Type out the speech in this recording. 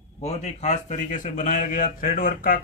बहुत ही खास तरीके से बनाया गया थ्रेड वर्क का।